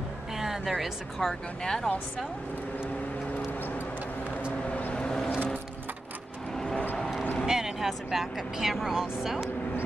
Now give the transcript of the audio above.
And there is a cargo net also. And it has a backup camera also.